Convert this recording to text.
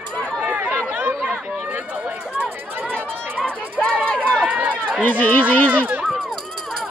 Easy, easy, easy.